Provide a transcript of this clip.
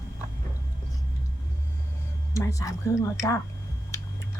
บ่าย 3 ครึ่งแล้วจ้า